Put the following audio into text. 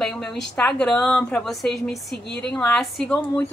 O meu Instagram, para vocês me seguirem lá. Sigam muito.